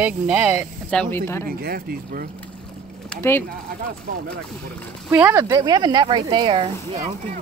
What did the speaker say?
Big net. If that would be better. You can gaff these, bro. Babe, I got a small net I can put them in. We have a net right there. Yeah, I don't think.